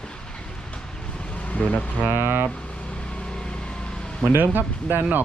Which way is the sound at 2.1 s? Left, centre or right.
Right.